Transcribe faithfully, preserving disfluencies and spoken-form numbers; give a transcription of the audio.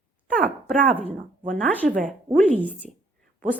Так, правильно, вона живе у лісі.